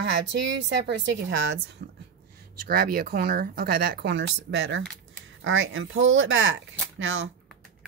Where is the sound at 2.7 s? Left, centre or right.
Right.